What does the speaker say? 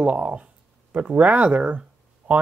Law, but rather on